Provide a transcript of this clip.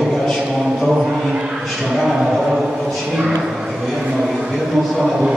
Zapobiegać momentowi ściągania medalu od śniegu. Dlatego w jedną stronę, drugą.